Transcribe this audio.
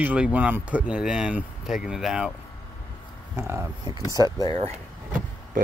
Usually when I'm putting it in, taking it out, it can set there. But